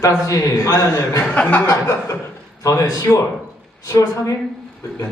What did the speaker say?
따지. 아니, 궁금해. 저는 10월 3일?